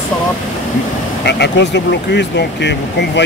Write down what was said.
À cause de blocus, donc, comme vous voyez.